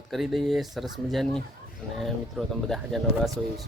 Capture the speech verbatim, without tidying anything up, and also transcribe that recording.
કરી દઈએ સરસ મજાની. અને મિત્રો, તમે બધા હાજર નવરા છો.